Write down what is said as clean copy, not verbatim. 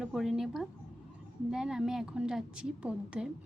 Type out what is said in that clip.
পড়ে নেবা। দেন আমি এখন যাচ্ছি পড়তে।